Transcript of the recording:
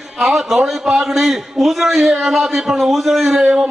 આ ધોળી પાઘડી ઉજળી છે, એનાથી પણ ઉજળી રહે એવો.